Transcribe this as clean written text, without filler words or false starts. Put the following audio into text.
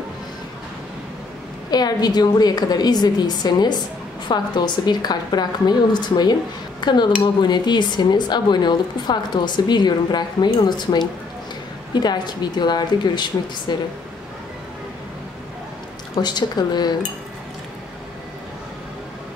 Eğer videomu buraya kadar izlediyseniz ufak da olsa bir kalp bırakmayı unutmayın. Kanalıma abone değilseniz abone olup ufak da olsa bir yorum bırakmayı unutmayın. Bir dahaki videolarda görüşmek üzere. Hoşça kalın.